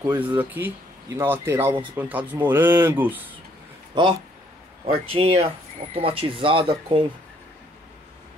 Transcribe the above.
Coisas aqui. E na lateral vão ser plantados morangos. Ó, hortinha automatizada com